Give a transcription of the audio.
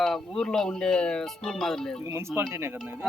ఊర్లో ఉండే స్కూల్ మాదిరి లేదు. ఇది మున్సిపాలిటీనే కదా ఇది?